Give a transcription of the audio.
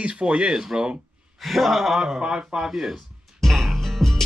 Least 4 years, bro. 5 years.